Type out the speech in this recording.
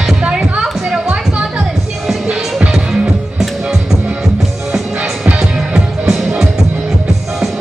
Starting off with a white bottle and team routine.